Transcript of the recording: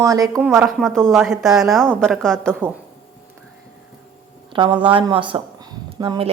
അലൈക്കും വറഹ്മത്തുള്ളാഹി തആല വബറകാതുഹു. റമദാൻ മാസം നമ്മിൽ.